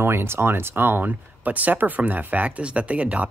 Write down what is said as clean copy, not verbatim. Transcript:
Annoyance on its own, but separate from that fact is that they adopt.